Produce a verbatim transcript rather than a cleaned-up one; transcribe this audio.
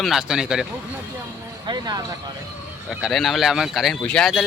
નાસ્તો નહીં કર્યો? કરે ના એટલે અમે કરે પૂછ્યા હતા.